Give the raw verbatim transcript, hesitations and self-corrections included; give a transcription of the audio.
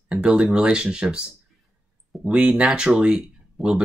and building relationships, we naturally will